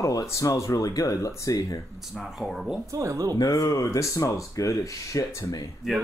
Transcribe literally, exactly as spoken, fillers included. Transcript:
It smells really good. Let's see here. It's not horrible. It's only a little. No, this smells good as shit to me. Yeah.